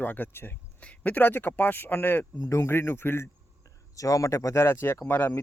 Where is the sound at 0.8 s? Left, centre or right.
Left.